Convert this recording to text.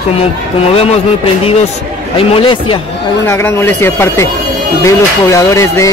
Como vemos, muy prendidos, hay molestia, hay una gran molestia de parte de los pobladores de